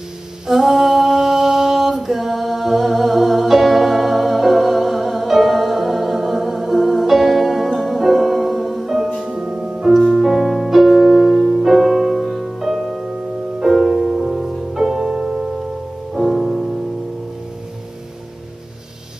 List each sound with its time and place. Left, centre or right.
0.5 s a sound: centre
9.3 s music: right
10.2 s music: centre